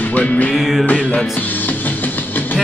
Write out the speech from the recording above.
One really loves you.